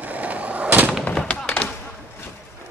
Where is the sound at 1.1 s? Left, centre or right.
Centre.